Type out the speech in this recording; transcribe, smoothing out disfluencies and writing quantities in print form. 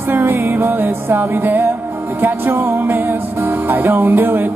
Evil is, I'll be there to catch your miss. I don't do it.